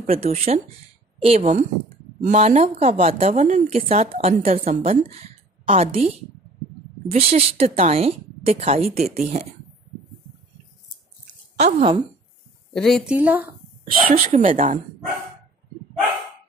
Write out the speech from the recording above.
प्रदूषण एवं मानव का वातावरण के साथ अंतर संबंध आदि विशिष्टताएं दिखाई देती हैं। अब हम रेतीला शुष्क मैदान।